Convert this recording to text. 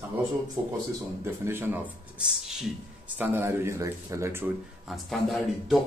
And also focuses on definition of SHE, standard hydrogen electrode, and standard reduction.